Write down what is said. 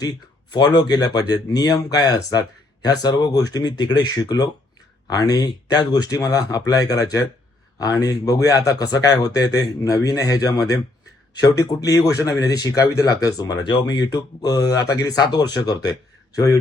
Follow केल्या पाहिजेत, नियम काय असतात, ह्या सर्व गोष्टी मी तिकडे शिकलो आणि त्याच गोष्टी मला अप्लाय करायच्या आहेत. आणि बघूया आता कसं काय होतंय ते. नवीन आहे ह्याच्यामध्ये. शेवटी कुठलीही गोष्ट नवीन आहे, ती शिकावी तर लागतेच तुम्हाला. जेव्हा मी यूट्यूब आता गेली 7 वर्ष करतोय, जेव्हा.